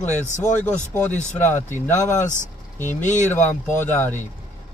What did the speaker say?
Pogled svoj Gospodin svrati na vas i mir vam podari.